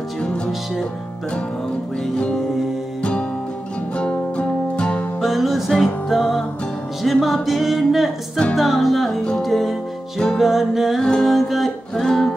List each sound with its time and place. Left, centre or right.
3.0 s music: centre
5.2 s music: centre
11.0 s music: centre
11.2 s music: centre